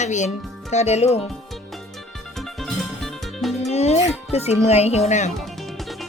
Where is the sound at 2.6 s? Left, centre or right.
Centre.